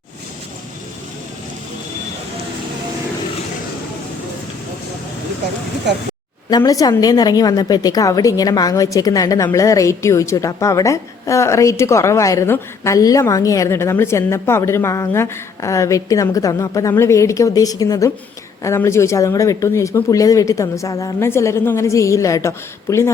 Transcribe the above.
നമ്മൾ ചന്തയിൽ നിന്ന് ഇറങ്ങി വന്നപ്പോഴത്തേക്ക് അവിടെ ഇങ്ങനെ മാങ്ങ വെച്ചേക്കുന്നുണ്ട്. നമ്മൾ റേറ്റ് ചോദിച്ചു കേട്ടോ. അപ്പോൾ അവിടെ റേറ്റ് കുറവായിരുന്നു, നല്ല മാങ്ങയായിരുന്നു കേട്ടോ. നമ്മൾ ചെന്നപ്പോൾ അവിടെ ഒരു മാങ്ങ വെട്ടി നമുക്ക് തന്നു. അപ്പോൾ നമ്മൾ മേടിക്കാൻ ഉദ്ദേശിക്കുന്നതും നമ്മൾ ചോദിച്ചു, അതും കൂടെ വെട്ടുമെന്ന് ചോദിച്ചപ്പോൾ പുള്ളി അത് വെട്ടി തന്നു. സാധാരണ ചിലരൊന്നും അങ്ങനെ ചെയ്യില്ല കേട്ടോ. പുള്ളി.